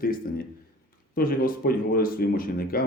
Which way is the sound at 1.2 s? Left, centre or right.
Left.